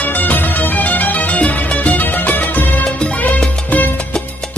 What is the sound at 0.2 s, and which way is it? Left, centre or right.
Music, left.